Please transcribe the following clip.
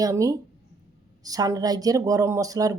আমি সানরাইজের গরম মশলার।